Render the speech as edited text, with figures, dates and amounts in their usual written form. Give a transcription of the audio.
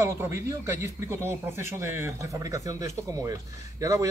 Al otro vídeo, que allí explico todo el proceso de fabricación de esto, cómo es. Y ahora voy